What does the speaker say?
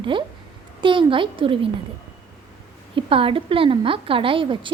தேங்காய் துருவினது. இப்போ அடுப்பில் நம்ம கடாயை வச்சு.